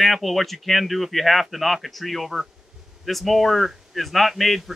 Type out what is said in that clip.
Example of what you can do if you have to knock a tree over. This mower is not made for